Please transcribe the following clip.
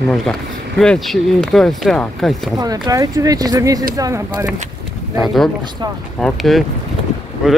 Možda već i to je sve, a kaj sad? Pa napravit ću već za mjesec dana barem. Da Pa dobro. Šta. Okej.